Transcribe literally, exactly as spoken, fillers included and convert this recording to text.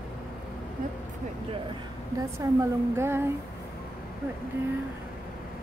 Yep, right there. That's our malunggay. Right there.